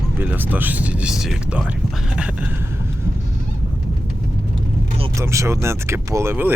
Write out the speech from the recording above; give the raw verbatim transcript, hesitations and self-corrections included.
Біля ста шістдесяти гектарів. Ну, там ще одне таке поле велике.